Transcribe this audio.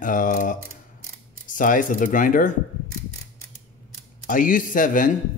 size of the grinder. I use 7.